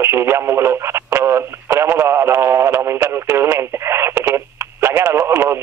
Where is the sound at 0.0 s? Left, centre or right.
Right.